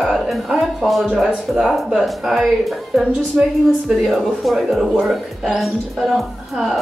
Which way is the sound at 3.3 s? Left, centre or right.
Centre.